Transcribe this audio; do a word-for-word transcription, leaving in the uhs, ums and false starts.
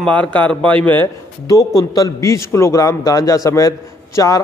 मार कार्रवाई में दो कुंतल बीस किलोग्राम गांजा समेत चार।